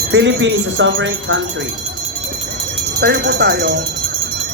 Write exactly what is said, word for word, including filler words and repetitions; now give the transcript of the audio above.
Philippines is a sovereign country. Tayo po tayo.